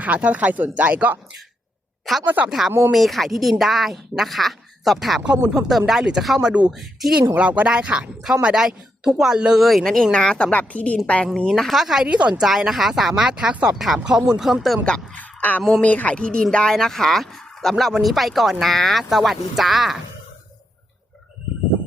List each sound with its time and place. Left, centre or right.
0.0 s speech: right
2.1 s a woman's voice: centre
6.4 s speech: right
6.7 s a woman's voice: centre
7.3 s speech: right
8.5 s speech: centre
9.6 s a woman's voice: centre; by 11.3 s left
11.3 s speech: centre
11.7 s speech: centre
12.0 s speech: right
12.3 s speech: centre
13.7 s a woman's voice: centre
15.1 s a woman's voice: left
16.1 s a woman's voice: centre